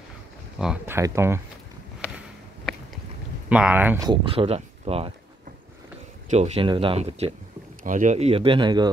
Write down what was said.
啊，台东马兰火车站，对吧？旧新的站不见，然后就也变成一个。